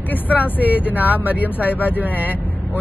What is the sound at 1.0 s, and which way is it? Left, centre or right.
Speech, right.